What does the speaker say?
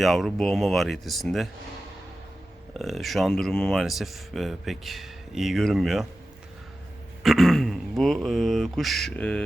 Yavru boğma varyetesinde. Şu an durumu maalesef pek iyi görünmüyor. Bu kuş.